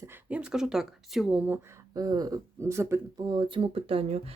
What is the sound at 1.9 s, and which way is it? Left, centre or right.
Speech, right.